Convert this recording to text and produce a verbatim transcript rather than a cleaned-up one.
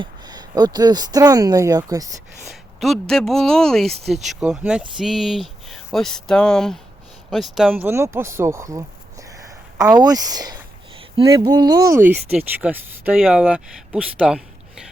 От е, странно якось. Тут, де було листячко, на цій, ось там, ось там, воно посохло. А ось не було листячка, стояла пуста.